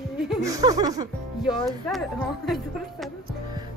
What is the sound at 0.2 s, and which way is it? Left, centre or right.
Speech, centre.